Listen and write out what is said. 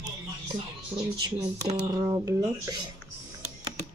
To wróćmy do Roblox.